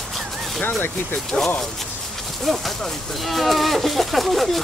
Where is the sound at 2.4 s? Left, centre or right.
Centre.